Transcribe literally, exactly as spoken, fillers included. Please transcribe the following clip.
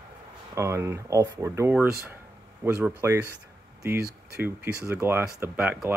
On all four doors was replaced. These two pieces of glass, the back glass.